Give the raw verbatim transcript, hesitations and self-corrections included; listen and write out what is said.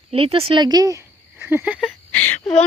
Litos lagi. Buang.